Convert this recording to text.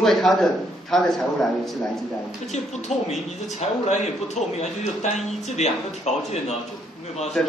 为他的财务来源是来自单一。而且不透明，你的财务来源也不透明，而且又单一，这两个条件呢就没有办法。对。